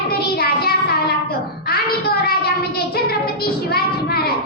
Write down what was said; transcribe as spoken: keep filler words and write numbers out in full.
तरी राजा असावा लागतो आणि तो राजा म्हणजे छत्रपती शिवाजी महाराज.